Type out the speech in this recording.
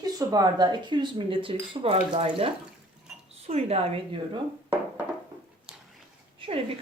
2 su bardağı, 200 mililitrelik su bardağıyla su ilave ediyorum. Şöyle bir